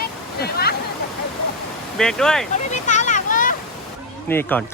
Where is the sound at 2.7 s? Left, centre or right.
Centre.